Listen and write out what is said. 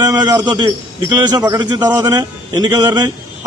గారితో డిక్లరేషన్ ప్రకటించిన తర్వాతనే ఎన్నికలు జరిగినాయి.